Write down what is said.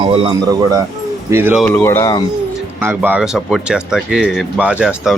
వాళ్ళందరూ కూడా వీధిలో వాళ్ళు కూడా నాకు బాగా సపోర్ట్ చేస్తాకి బాగా చేస్తా.